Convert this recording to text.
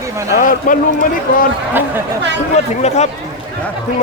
มาลุงมานี่ก่อนลุงเพิ่งมาถึงแล้วครับเพิ่ง